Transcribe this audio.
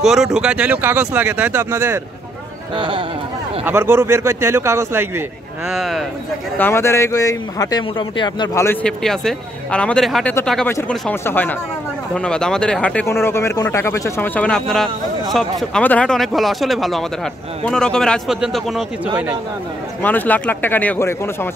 গরু ঢুকাইতে হলেও কাগজ লাগে, তাই তো আপনাদের? আবার গরু বের করতে হলেও কাগজ লাগবে। হ্যাঁ, তো আমাদের এই হাটে মোটামুটি আপনার ভালোই সেফটি আছে। আর আমাদের এই হাটে তো টাকা পয়সার কোনো সমস্যা হয় না। ধন্যবাদ। আমাদের এই হাটে কোনো রকমের কোনো টাকা পয়সার সমস্যা হবে না। আপনারা সব, আমাদের হাট অনেক ভালো, আসলে ভালো আমাদের হাট। কোনো রকমের আজ পর্যন্ত কোনো কিছু হয় নাই। মানুষ লাখ লাখ টাকা নিয়ে ঘুরে, কোনো সমস্যা।